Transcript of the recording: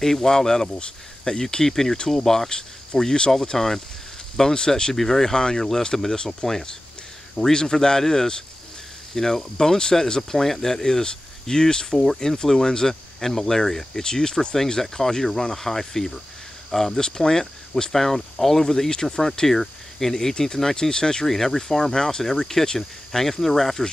8 wild edibles that you keep in your toolbox for use all the time, boneset should be very high on your list of medicinal plants. The reason for that is, you know, boneset is a plant that is used for influenza and malaria. It's used for things that cause you to run a high fever. This plant was found all over the eastern frontier in the 18th and 19th century, in every farmhouse and every kitchen, hanging from the rafters.